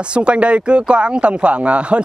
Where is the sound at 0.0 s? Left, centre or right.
Right.